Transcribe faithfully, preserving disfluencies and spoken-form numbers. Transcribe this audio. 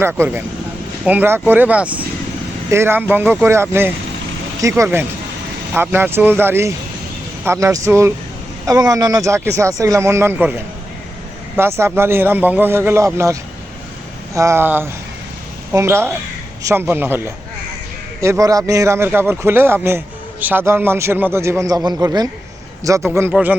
করবেন। উমরা করে বাস এহরাম ভঙ্গ করে আপনি কি করবেন? আপনার চুল, দাড়ি, আপনার চুল এবং অন্যান্য যা কিছু আছে এগুলো মুন্ডন করবেন। বাস আপনার ইহরাম ভঙ্গ হয়ে গেল, আপনার উমরা সম্পন্ন হলো। এরপরে আপনি ইহরামের কাপড় খুলে আপনি সাধারণ মানুষের মতো জীবনযাপন করবেন যতক্ষণ পর্যন্ত।